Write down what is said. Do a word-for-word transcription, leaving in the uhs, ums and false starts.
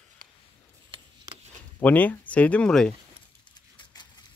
Bonnie, sevdin mi burayı?